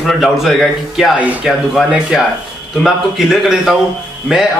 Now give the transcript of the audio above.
थोड़ा डाउट होएगा कि क्या है, क्या दुकान है, क्या है, तो मैं आपको क्लियर कर देता हूँ। मैं